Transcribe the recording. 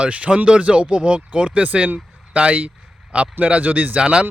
সৌন্দর্য উপভোগ করতেছেন, তাই আপনারা যদি জানান।